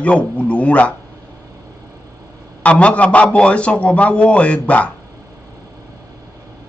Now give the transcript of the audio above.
Yọ̀ wúlò ń ra. Àmọ́ ká bá bọ́ ẹ sọ́kọ bá wọ́ ẹ gbà.